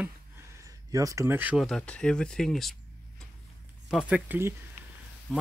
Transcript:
You have to make sure that everything is perfectly.